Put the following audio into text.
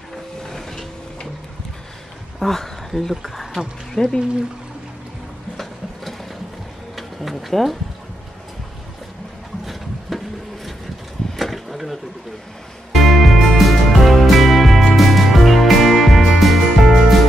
Oh, look how pretty. There we go.